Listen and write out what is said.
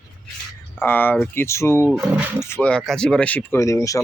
আর কিছু কাজীপাড়ায় শিফট করে দেবো ইনশাল্লাহ।